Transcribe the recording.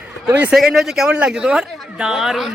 তুমি সেকেন্ড হয়েছে, কেমন লাগছে তোমার? দারুণ।